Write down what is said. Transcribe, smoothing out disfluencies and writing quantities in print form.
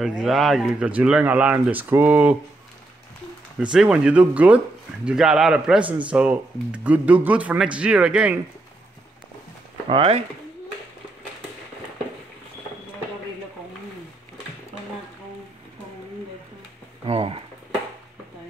Exactly, because you learn a lot in the school. You see, when you do good, you got a lot of presents, so good, do good for next year again. All right? Voy a abrirlo con un de estos. Oh. Está.